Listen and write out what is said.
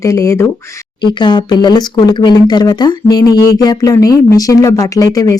లేదు. ఇక పిల్లలు స్కూల్కి వెళ్ళిన తర్వాత నేను ఈ గ్యాప్లోనే మిషన్లో బట్టలు అయితే.